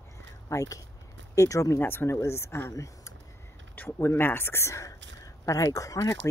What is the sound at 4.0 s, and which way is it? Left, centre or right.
Speech, left.